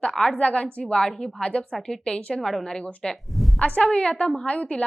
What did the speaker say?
8 जागांची वाढ ही भाजपसाठी टेन्शन वाढवणारी गोष्ट आहे. अशा वेळी आता महायुतीला